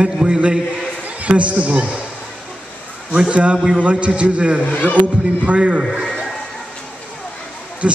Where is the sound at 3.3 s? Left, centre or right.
Right.